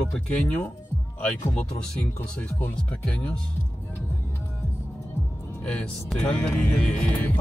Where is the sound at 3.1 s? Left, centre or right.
Centre.